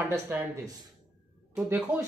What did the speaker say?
Understand this. तो देखो।